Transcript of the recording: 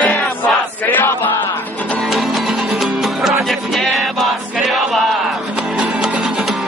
Небоскреба, против небоскреба.